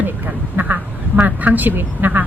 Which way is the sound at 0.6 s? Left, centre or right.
Right.